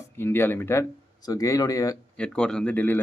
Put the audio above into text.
India Limited. So கெயிலோடைய head quarters வந்து டெல்லியில்.